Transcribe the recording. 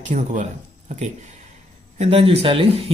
എന്നൊക്കെ പറയാം. ഓക്കെ, എന്താണെന്ന് ചോദിച്ചാൽ